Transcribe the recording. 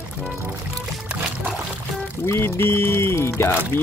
Widih,